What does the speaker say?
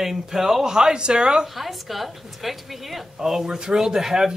Pell. Hi, Sarah. Hi, Scott. It's great to be here. Oh, we're thrilled to have